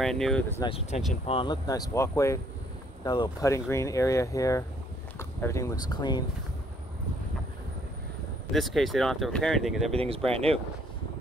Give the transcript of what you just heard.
Brand new. There's a nice retention pond. Look, nice walkway. Got a little putting green area here. Everything looks clean. In this case, they don't have to repair anything because everything is brand new.